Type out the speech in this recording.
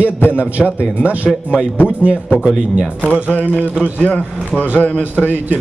Є де навчати наше майбутнє покоління. Уважаемые друзья, уважаемые строители.